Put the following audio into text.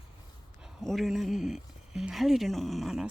올해는 할 일이 너무 많아서.